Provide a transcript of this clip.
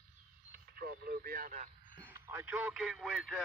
From Ljubljana. I'm talking with